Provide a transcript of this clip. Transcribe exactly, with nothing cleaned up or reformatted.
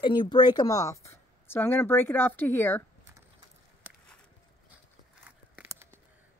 And you break them off. So I'm gonna break it off to here.